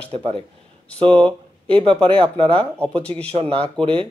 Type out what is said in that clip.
আসতে পারে। সো এই ব্যাপারে আপনারা অপচিকিৎসা না করে।